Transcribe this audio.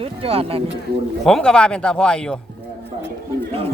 สุดยอดแล้วนี่ ผมก็ว่าเป็นตาพ่อยอยู่